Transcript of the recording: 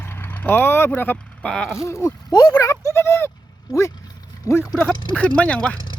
อ๋อ พุ้นนะครับ ปลา อุ้ย โอ้ พุ้นนะครับ อุ้ย อุ้ย พุ้นนะครับ มันขึ้นมาหยังวะ